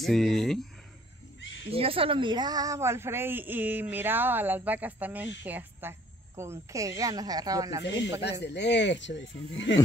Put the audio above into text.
Sí. Y yo solo miraba al Freddy y miraba a las vacas también, que hasta con qué ganas agarraban la milpa. De leche, decían.